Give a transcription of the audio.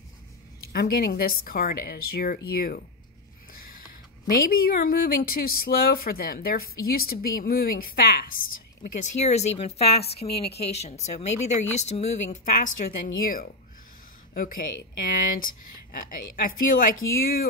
I'm getting this card as you. Maybe you are moving too slow for them. They're used to be moving fast, because here is even fast communication. So maybe they're used to moving faster than you. Okay, and I feel like you